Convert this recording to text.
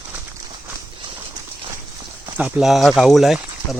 आपला राहुल आहे.